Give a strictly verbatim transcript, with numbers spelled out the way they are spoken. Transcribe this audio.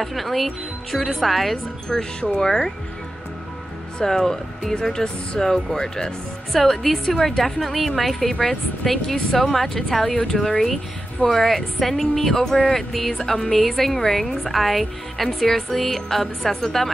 Definitely true to size for sure. So these are just so gorgeous. So these two are definitely my favorites. Thank you so much, Italio Jewelry, for sending me over these amazing rings. I am seriously obsessed with them.